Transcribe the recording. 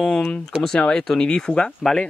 ¿Cómo se llama esto? Nidífuga, ¿vale?